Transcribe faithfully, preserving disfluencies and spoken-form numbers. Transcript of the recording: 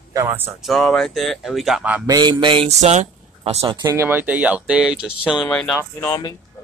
Got my son Jar right there, and we got my main, main son, my son Kenyon right there. He out there just chilling right now. You know what I mean?